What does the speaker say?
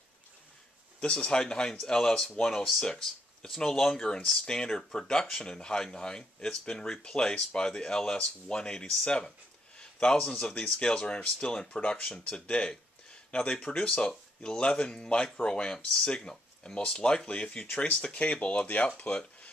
This is Heidenhain's LS106. It's no longer in standard production in Heidenhain. It's been replaced by the LS187. Thousands of these scales are still in production today. Now they produce a 11 microamp signal, and most likely if you trace the cable of the output